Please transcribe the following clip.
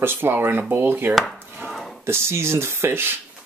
Flour in a bowl here. The seasoned fish.